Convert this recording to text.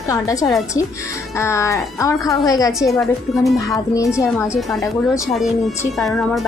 কাঁটা ছাড়াচ্ছি। আর আমার খাওয়া হয়ে গেছে, এবার একটুখানি ভাত নিয়েছি আর মাছের কাঁটাগুলোও ছাড়িয়ে নিচ্ছি, কারণ আমার।